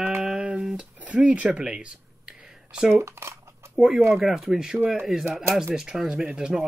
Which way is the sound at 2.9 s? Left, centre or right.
Right.